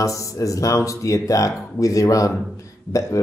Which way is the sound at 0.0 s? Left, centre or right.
Left.